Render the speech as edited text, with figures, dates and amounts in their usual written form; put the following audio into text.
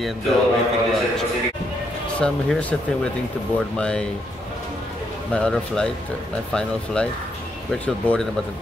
In the waiting lounge. So I'm here sitting waiting to board my other flight, my final flight, which will board in about an